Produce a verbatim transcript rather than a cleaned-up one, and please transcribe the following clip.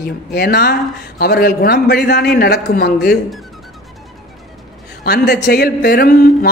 ஏன்னா அவர்கள் குணம்படிதானே நடக்கும் அங்கு. அந்த செயல் பெரும்.